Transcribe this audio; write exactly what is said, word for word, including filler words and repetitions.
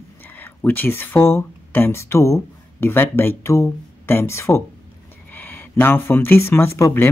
which is four times two divided by two times four. Now from this math problem,